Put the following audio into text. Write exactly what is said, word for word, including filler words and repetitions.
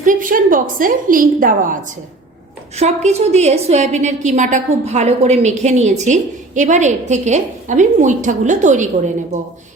Description বক্সে link দেওয়া আছে। সব কিছু দিয়ে সয়াবিনের কিমাটা খুব ভালো করে মেখে নিয়েছি। এবার এর থেকে আমি মুইঠাগুলো তৈরি করে নেব।